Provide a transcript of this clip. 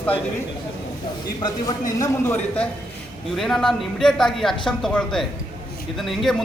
ಇದ್ದೀವಿ. ಈ ಪ್ರತಿಭಟನೆ ಇನ್ನೂ ಮುಂದುವರಿಯುತ್ತೆ. ಇವ್ರೇನ ಇಮಿಡಿಯೇಟ್ ಆಗಿ ಆಕ್ಷನ್ ತಗೊಳ್ದೆ ಇದನ್ನು ಹಿಂಗೆ.